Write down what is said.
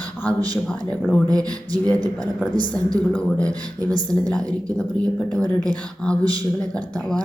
ആവശ്യഭാരങ്ങളോടെ, ജീവിതത്തിൽ പല പ്രതിസന്ധികളോടെ ദൈവസന്നിധിയിലായിരിക്കുന്ന പ്രിയപ്പെട്ടവരുടെ ആവശ്യങ്ങളെ കർത്താവ്.